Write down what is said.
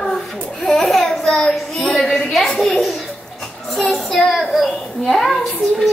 You want to do it again? Yes.